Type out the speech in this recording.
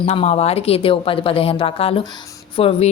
మా వారికి అయితే ఒక 10-15 రకాలు.